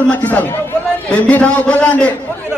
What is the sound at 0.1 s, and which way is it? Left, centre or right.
A man's voice, centre.